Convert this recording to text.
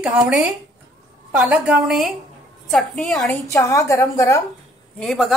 घावणे, पालक घावणे, चटणी आणि चहा गरम गरम. हे बघा.